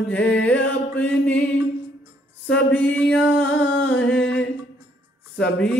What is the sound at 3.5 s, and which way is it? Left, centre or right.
Humming, left.